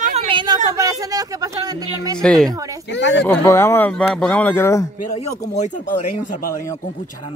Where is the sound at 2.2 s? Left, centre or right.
Centre.